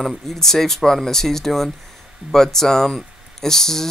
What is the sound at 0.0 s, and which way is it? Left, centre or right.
Speech, centre.